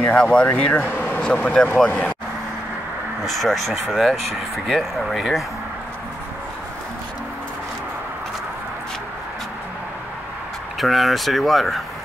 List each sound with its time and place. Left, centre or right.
0.1 s speech: centre
1.2 s speech: centre
3.3 s speech: centre
10.8 s speech: centre